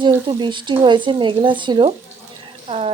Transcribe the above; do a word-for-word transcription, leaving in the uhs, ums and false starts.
যেহেতু বৃষ্টি হয়েছে, মেঘলা ছিল। আর।